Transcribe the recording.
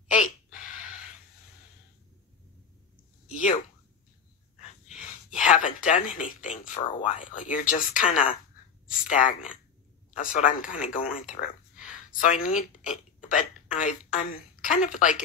Hey, you haven't done anything for a while. You're just kind of stagnant. That's what I'm kind of going through. So I need, but I'm kind of like